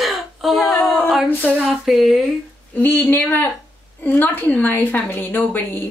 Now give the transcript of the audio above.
Oh, I'm so happy. We never, not in my family, nobody.